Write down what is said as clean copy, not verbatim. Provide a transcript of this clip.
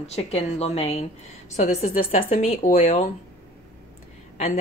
Chicken lo mein. So this is the sesame oil. And